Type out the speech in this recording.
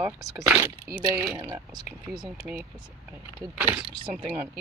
Box because I did eBay and that was confusing to me because I did post something on